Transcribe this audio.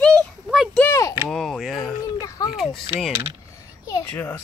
See? Right there. Oh, yeah. In the hole. You can see him. Yeah. Just.